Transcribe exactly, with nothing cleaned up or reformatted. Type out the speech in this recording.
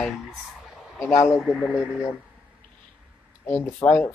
nineties, and I love the millennium. And the